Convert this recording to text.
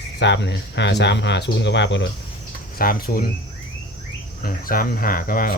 3เนี่ย53 50ก็ว่าไปโลด30 35ก็ว่า